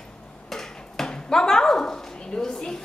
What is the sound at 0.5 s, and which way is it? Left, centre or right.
Dog, centre.